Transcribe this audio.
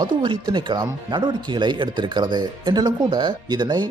மதுவரி திணைக்களம் நடவடிக்கைகளை எடுத்திருக்கிறது. என்றாலும் கூட இதனை